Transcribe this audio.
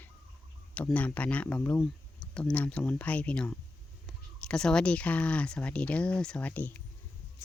ต้มน้ำปานะบำรุง ต้มน้ำสมุนไพรพี่น้อง ก็สวัสดีค่ะ สวัสดีเด้อ สวัสดี